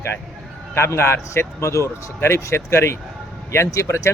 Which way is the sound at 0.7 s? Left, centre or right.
Left.